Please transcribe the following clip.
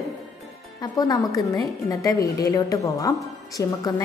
അപ്പോൾ നമുക്കിന്ന് ഇന്നത്തെ വീഡിയോയിലോട്ട് പോവാം. ശീമക്കൊന്ന.